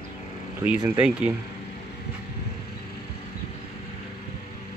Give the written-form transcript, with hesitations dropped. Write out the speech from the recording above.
Please and thank you.